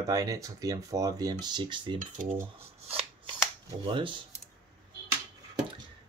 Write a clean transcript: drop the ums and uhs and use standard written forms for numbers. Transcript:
Bayonets like the M5, the M6, the M4, all those.